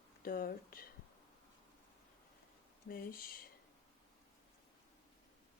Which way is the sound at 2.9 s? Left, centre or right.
Left.